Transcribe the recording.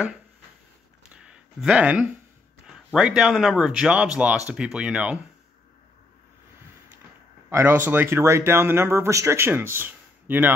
Then, write down the number of jobs lost to people you know. I'd also like you to write down the number of restrictions you know.